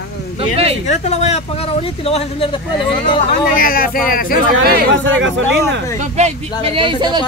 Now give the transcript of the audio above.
Don Pey. Si querés te la voy a pagar ahorita y lo vas a encender después. Le voy a Ándale a la aceleración, Don Pey. Pasa de gasolina. Don Pey, venía diciendo.